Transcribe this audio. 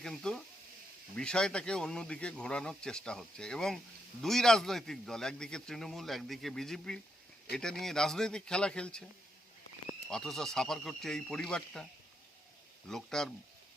কিন্তু বিষয়টাকে অন্যদিকে ঘোরানোর চেষ্টা হচ্ছে এবং দুই রাজনৈতিক দল, একদিকে তৃণমূল একদিকে বিজেপি, এটা নিয়ে রাজনৈতিক খেলা খেলছে। অথচ সাফার করছে এই পরিবারটা। লোকটার।